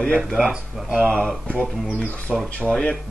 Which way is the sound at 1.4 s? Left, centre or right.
Left.